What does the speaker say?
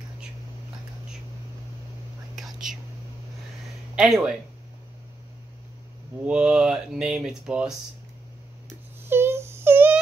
Got you. I got you. I got you. Anyway, what name it, boss?